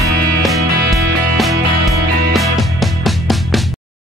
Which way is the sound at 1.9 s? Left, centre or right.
Centre.